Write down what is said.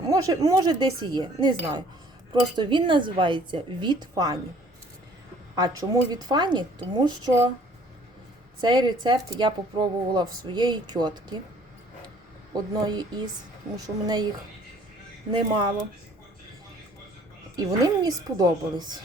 Може, десь і є, не знаю. Просто він називається від Фані. А чому від Фані? Тому що цей рецепт я попробувала в своєї тітки, одної із, тому що мене їх немало. І вони мені сподобались.